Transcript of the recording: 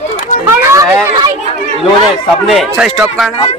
है इन्होंने सबने। सर स्टॉप करना।